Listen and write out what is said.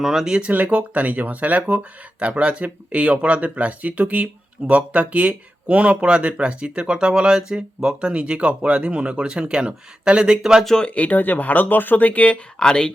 বর্ণনা দিয়েছেন লেখক, তা নিজে ভাষায় লেখো। তারপর আছে এই অপরাধের প্রায়শ্চিত্ত কী, বক্তা কে, কোন অপরাধের প্রায়শ্চিত্তের কথা বলা হয়েছে, বক্তা নিজেকে অপরাধী মনে করেছেন কেন। তাহলে দেখতে পাচ্ছ এটা হচ্ছে ভারতবর্ষ থেকে, আর এই।